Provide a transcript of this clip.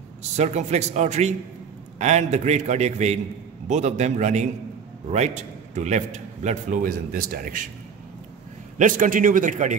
Circumflex artery and the great cardiac vein, both of them running right to left. Blood flow is in this direction. Let's continue with the cardiac.